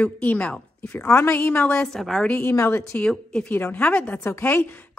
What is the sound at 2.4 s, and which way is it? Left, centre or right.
Speech, left.